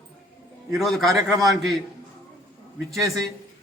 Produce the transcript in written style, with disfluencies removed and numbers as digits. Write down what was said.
ఈరోజు కార్యక్రమానికి విచ్చేసి.